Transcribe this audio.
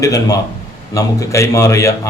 പണ്ഡിതന്മാർ നമുക്ക് കൈമാറിയ.